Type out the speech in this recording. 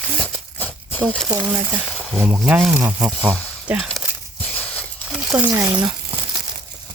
ตรงโพงนะจ้ะ โอ้หมกง่ายเนาะครับพ่อ จ้ะ ตัวใหญ่เนาะ